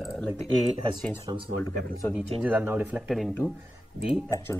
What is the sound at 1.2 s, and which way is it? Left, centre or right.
Speech, right.